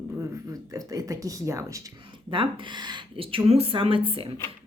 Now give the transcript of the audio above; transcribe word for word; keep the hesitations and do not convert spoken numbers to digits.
таких явищ. Да? Чому саме це?